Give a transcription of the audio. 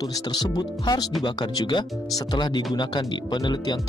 tulis tersebut harus dibakar juga setelah digunakan di penelitian.